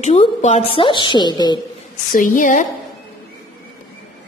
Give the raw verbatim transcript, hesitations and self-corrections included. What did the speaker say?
Two parts are shaded. So here.